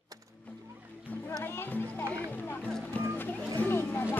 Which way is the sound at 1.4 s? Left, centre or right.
Left.